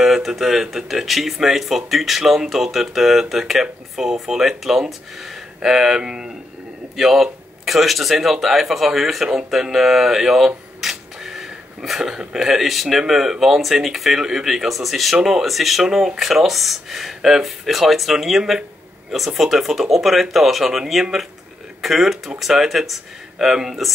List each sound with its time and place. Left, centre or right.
0.0 s speech: centre